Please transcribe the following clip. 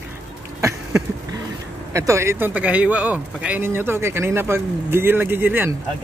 Itong tagahiwa oh. Pakainin nyo to kay kanina pag gigil na gigil yan.